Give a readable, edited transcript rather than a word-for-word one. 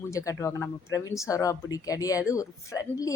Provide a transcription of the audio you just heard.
மூஞ்ச காட்டுவாங்க. நம்ம பிரவீன் சாரும் அப்படி கிடையாது. ஒரு ஃப்ரெண்ட்லி.